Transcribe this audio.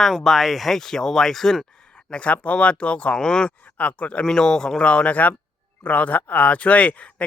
างใบให้เขียวไวขึ้นนะครับ เพราะว่าตัวของ กรดอะมิโนของเรานะครับ เราช่วยใน